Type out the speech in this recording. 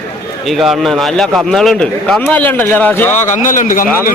ഈ കാണുന്ന നല്ല കന്നുകളുണ്ട്. കന്നല്ല ഉണ്ടല്ലേ റാഷി? കന്നല്ലുണ്ട്.